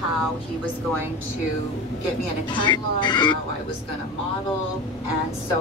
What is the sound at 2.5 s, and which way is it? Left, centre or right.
Speech, centre.